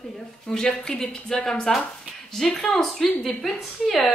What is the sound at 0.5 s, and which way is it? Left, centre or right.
A woman's voice, centre.